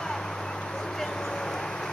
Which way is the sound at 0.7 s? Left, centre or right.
Centre.